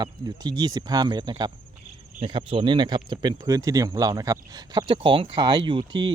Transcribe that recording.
อยู่ที่ 25 เมตรนะครับ นี่ครับส่วนนี้นะครับจะเป็นพื้นที่ดินของเรานะครับครับเจ้าของขายอยู่ที่